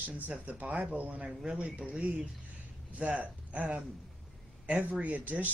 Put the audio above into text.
Of the Bible, and I really believe that every edition.